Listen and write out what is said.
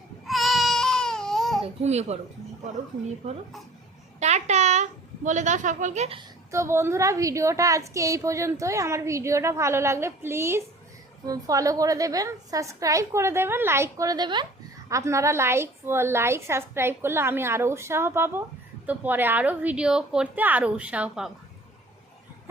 ঘুমিয়ে পড়ো, ঘুমিয়ে পড়ো, ঘুমিয়ে পড়ো। টাটা বলে দাও সকলকে। তো বন্ধুরা, ভিডিওটা আজকে এই পর্যন্তই। আমার ভিডিওটা ভালো লাগলে প্লিজ ফলো করে দেবেন, সাবস্ক্রাইব করে দেবেন, লাইক করে দেবেন। আপনারা লাইক সাবস্ক্রাইব করলে আমি আরও উৎসাহ পাবো, তো পরে আরও ভিডিও করতে আরও উৎসাহ পাবো।